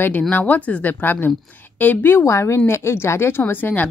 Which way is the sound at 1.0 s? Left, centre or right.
Left.